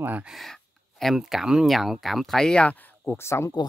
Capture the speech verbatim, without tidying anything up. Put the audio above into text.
Mà em cảm nhận, cảm thấy uh, cuộc sống của.